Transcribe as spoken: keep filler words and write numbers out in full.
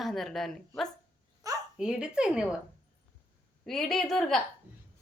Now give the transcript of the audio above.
घाणेरडाने बस. इडीच आहे निवळ, इडी दुर्गा.